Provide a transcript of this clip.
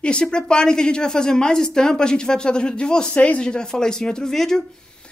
E se preparem que a gente vai fazer mais estampa, a gente vai precisar da ajuda de vocês, a gente vai falar isso em outro vídeo.